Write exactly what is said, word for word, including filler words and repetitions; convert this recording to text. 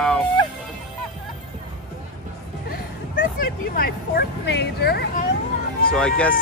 This would be my fourth major. I love it. So I guess.